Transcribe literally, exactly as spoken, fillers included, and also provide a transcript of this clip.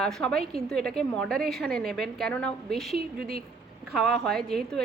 সবাই কিন্তু এটাকে মডারেশনে নেবেন, কেননা বেশি যদি খাওয়া হয়, যেহেতু।